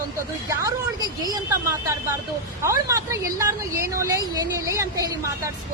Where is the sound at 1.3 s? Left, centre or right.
Centre.